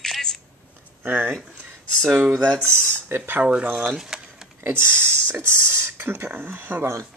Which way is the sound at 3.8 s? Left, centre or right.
Centre.